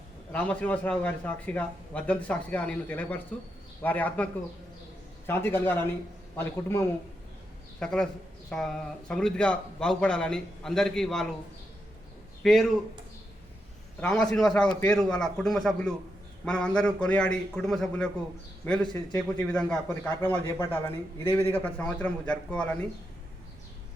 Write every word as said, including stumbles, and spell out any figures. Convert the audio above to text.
రామ శ్రీనివాసరావు గారి సాక్షిగా, వర్ధంతి సాక్షిగా నేను తెలియపరుస్తూ, వారి ఆత్మకు శాంతి కలగాలని, వారి కుటుంబము సకల స- సమృద్ధిగా బాగుపడాలని, అందరికీ వాళ్ళు పేరు, రామ శ్రీనివాసరావు గారి పేరు వాళ్ళ కుటుంబ సభ్యులు మనం అందరం కొనియాడి కుటుంబ సభ్యులకు మేలు చే- చేకూర్చే విధంగా కొన్ని కార్యక్రమాలు చేపట్టాలని, ఇదే విధంగా ప్రతి సంవత్సరం జరుపుకోవాలని.